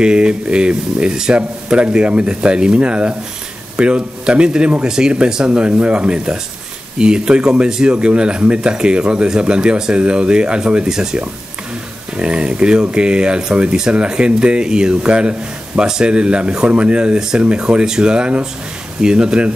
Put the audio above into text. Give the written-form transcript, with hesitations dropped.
Que ya prácticamente está eliminada, pero también tenemos que seguir pensando en nuevas metas. Y estoy convencido que una de las metas que Rotary se ha planteado es el de alfabetización. Creo que alfabetizar a la gente y educar va a ser la mejor manera de ser mejores ciudadanos y de no tener.